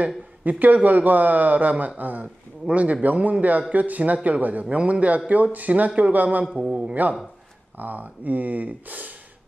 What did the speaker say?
입결 결과라면, 물론 이제 명문대학교 진학 결과죠. 명문대학교 진학 결과만 보면 이